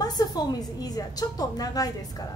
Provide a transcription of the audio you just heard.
ます form is easier. ちょっと長いですから。